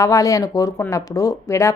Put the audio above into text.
కావాలి అని కోరుకున్నప్పుడు.